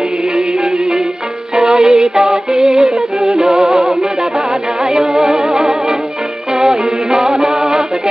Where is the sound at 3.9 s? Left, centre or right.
Centre.